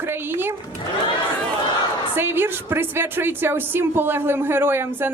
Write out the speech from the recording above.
Україні! Цей вірш присвячується усім полеглим героям за